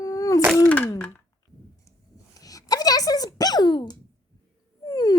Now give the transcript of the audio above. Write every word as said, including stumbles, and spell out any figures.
Affedersiniz. Piu.